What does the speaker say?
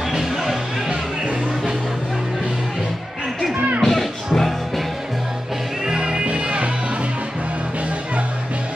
And you.